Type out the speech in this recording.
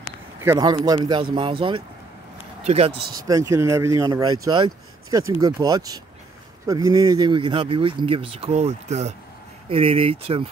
It's got 111,000 miles on it. Took out the suspension and everything on the right side. It's got some good parts. So if you need anything we can help you with, you can give us a call at 888-7.